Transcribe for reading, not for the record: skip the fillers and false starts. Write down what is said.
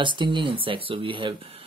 Stinging insects. So we have